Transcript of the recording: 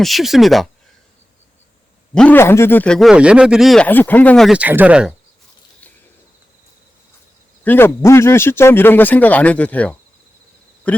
쉽습니다. 물을 안 줘도 되고 얘네들이 아주 건강하게 잘 자라요. 그러니까 물 줄 시점 이런 거 생각 안 해도 돼요.